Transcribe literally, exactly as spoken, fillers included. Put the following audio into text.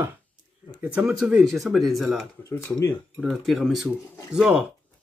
Jetzt haben wir zu wenig, jetzt haben wir den Salat. Was willst du von mir? Oder Tiramisu. So.